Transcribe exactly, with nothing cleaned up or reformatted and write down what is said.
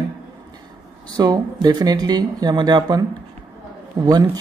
So definitely यामध्ये आपण one.